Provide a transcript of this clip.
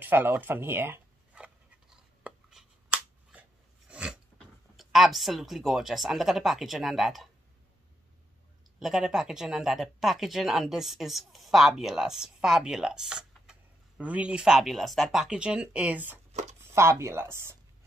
Fell out from here. Absolutely gorgeous. And look at the packaging on that. Look at the packaging on that. The packaging on this is fabulous. Fabulous. Really fabulous. That packaging is fabulous.